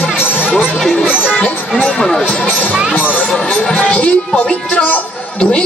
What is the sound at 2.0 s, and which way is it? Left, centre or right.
Speech, centre.